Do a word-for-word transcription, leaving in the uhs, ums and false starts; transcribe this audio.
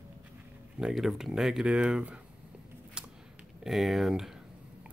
Negative to negative, and